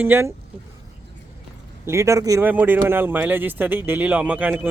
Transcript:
Engine లీటర్కు 23-24 mileage ఇస్తుంది. ఢిల్లీలో అమ్మకానికి.